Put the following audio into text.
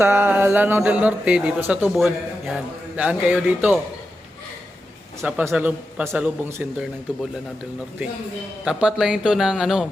Sa Lanao del Norte, dito sa Tubod, yan, daan kayo dito sa Pasalubong Center ng Tubod, Lanao del Norte. Tapat lang ito ng ano,